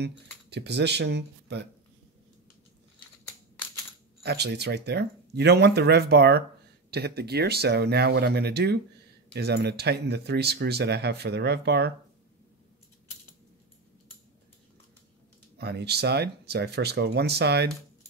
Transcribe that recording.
To position, but actually it's right there. You don't want the RevBar to hit the gear, so now what I'm going to do is I'm going to tighten the three screws that I have for the RevBar on each side. So I first go one side,